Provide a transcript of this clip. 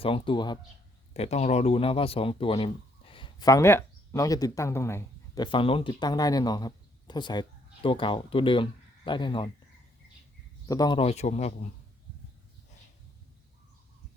2 ตัวครับ แต่ต้องรอดูนะว่า 2 ตัวนี้ ฝั่งเนี้ยน้องจะติดตั้งตรงไหน แต่ฝั่งโน้นติดตั้งได้แน่นอนครับ ถ้าใส่ตัวเก่าตัวเดิมได้แน่นอน ก็ต้องรอชมครับผม